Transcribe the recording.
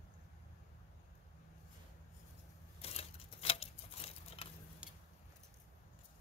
(no speech)